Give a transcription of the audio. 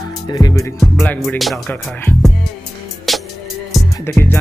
ये देखिए beading, black beading डाल कर रखा है। देखिए।